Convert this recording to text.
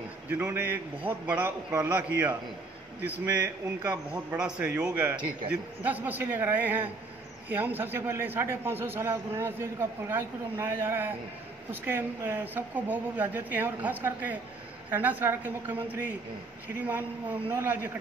जिन्होंने एक बहुत बड़ा उपराला किया, जिसमें उनका बहुत बड़ा सहयोग है। ठीक है। 10 बसें लेकर आए हैं कि हम सबसे पहले 550 साल गुरु नानक देव जी का प्रकाश पर्व मनाया जा रहा है, उसके सबको बहुत बहुत बधाई देते हैं और खास करके हरियाणा सरकार के मुख्यमंत्री श्रीमान मनोहर लाल जी।